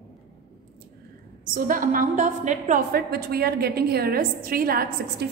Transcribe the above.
So the amount of net profit which we are getting here is 3,65,000.